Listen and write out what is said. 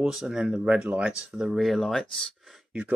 And then the red lights for the rear lights. You've got